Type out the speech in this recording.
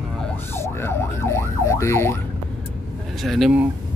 Ya, ini jadi saya ini.